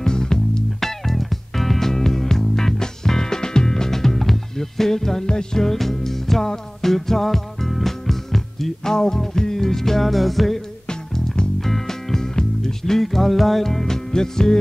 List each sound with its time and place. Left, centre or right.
0.0 s music: centre
10.9 s music: centre
11.6 s music: centre